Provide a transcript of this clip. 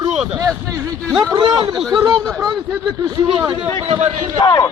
Набрали, мусоров набрали себе для крышевания.